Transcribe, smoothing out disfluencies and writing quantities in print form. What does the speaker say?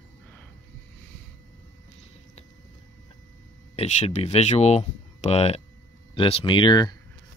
It should be visual, but this meter